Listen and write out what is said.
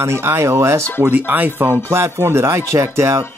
On the iOS or the iPhone platform that I checked out.